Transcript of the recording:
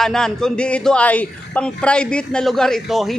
Kundi ito ay pang-private na lugar ito.